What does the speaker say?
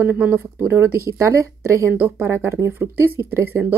Manufactureros digitales, 3 en 2 para Garnier Fructis y 3 en 2